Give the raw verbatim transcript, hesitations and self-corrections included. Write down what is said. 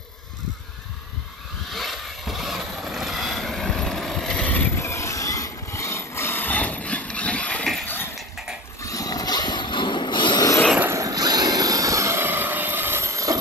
(no speech)